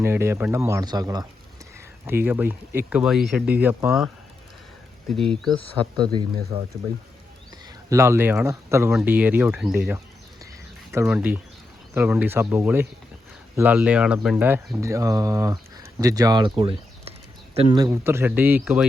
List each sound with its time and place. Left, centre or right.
0.0 s speech: centre
5.8 s speech: centre
7.9 s speech: centre